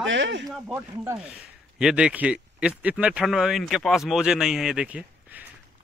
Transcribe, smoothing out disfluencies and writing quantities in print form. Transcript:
बहुत ठंडा है। ये देखिए, इतने ठंड में इनके पास मोजे नहीं है। ये देखिए।